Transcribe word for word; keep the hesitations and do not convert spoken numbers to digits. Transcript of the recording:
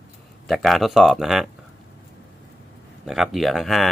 จากการทดสอบนะฮะ นะครับเหยื่อทั้ง